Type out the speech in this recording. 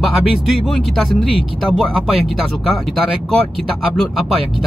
Habis duit pun kita sendiri. Kita buat apa yang kita suka, kita record, kita upload apa yang kita